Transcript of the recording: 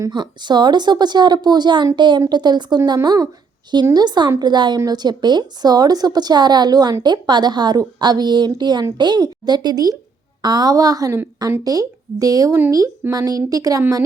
షోడశోపచార పూజ అంటే ఏమిటో తెలుసుకుందామా? హిందూ సాంప్రదాయంలో చెప్పే షోడశోపచారాలు అంటే 16. అవి ఏంటి అంటే, మొదటిది ఆవాహనం, అంటే దేవుణ్ణి మన ఇంటికి రమ్మని.